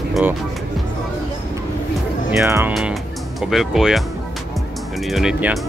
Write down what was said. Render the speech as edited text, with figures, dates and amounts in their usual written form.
Tuh. Yang Kobelco ya, unit-unitnya.